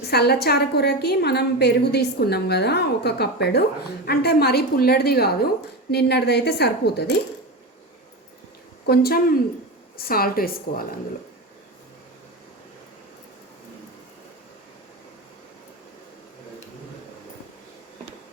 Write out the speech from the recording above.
సల్లచారు కూరకి మనం పెరుగు తీసుకున్నాం కదా ఒక కప్పెడు, అంటే మరీ పుల్లడిది కాదు, నిన్నటిదైతే సరిపోతుంది. కొంచెం సాల్ట్ వేసుకోవాలి అందులో.